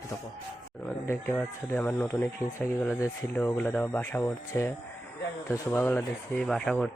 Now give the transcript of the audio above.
দেখতে পাচ্ছ যে আমার নতুন এই ফিন্স পাখিগুলো যে ছিল ওগুলো দেওয়া বাসা করছে। তো সোফাগুলো দেখছি বাসা করছে।